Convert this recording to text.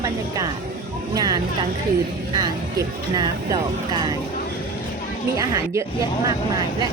บรรยากาศงานกลางคืนอ่างเก็บน้ำดอกกาย มีอาหารเยอะแยะมากมายและ